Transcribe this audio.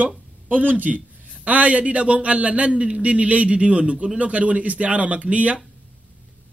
O munci. Aaya ɗiɗaɓo on, Allah nanndini leydi ndin on ɗum. Ko ɗum ɗon kadi woni isti'ara makniya.